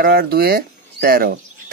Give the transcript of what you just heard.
আর 2 13।